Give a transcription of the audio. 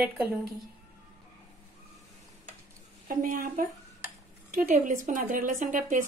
Add कर लूँगी। अब मैं यहाँ पर 2 टेबल स्पून अदरक लहसुन का पेस्ट।